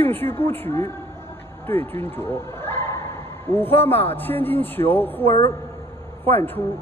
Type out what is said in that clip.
须孤曲对君酌。五花马，千金裘，呼儿唤出。